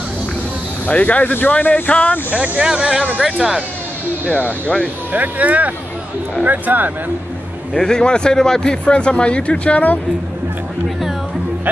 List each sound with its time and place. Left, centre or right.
0.8 s speech: left
2.3 s speech: right
4.3 s speech: left
5.1 s speech: right
7.7 s a man's voice: centre